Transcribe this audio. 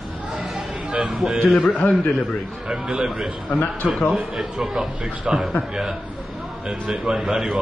And what, home delivery? Home deliveries. And that took off? It took off big style, yeah. And it went very well.